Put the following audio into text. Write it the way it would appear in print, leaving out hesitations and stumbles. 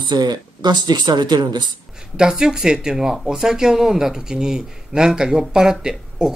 性が指摘されてるんです。脱抑制っていうのは、お酒を飲んだ時になんか酔っ払って怒